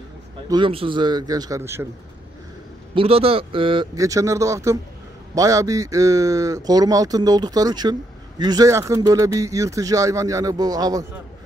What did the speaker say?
Duyuyor musunuz genç kardeşlerim? Burada da geçenlerde baktım bayağı bir koruma altında oldukları için 100'e yakın böyle bir yırtıcı hayvan, yani bu hava.